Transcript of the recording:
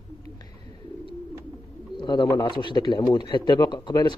هذا ما نعرفوش داك العمود بحال دابا قبالة.